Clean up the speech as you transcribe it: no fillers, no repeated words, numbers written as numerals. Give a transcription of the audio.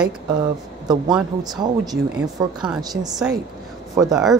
Of the one who told you, and for conscience sake, for the earth.